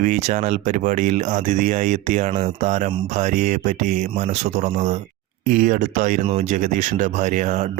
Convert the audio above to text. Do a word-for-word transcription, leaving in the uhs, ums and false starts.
V channel പരിപാടിയിൽ അതിഥിയായി എത്തിയാണ് താരം ഭാര്യയെപ്പറ്റി മനസ്സു തുറന്നത്. ഈ അടുത്തായിരുന്നു ജഗദീഷിന്റെ ഭാര്യ.